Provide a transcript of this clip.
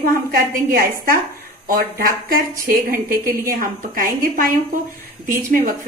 हम कर देंगे आहिस्ता और ढककर 6 घंटे के लिए हम पकाएंगे पायों को। बीच में वक्फे।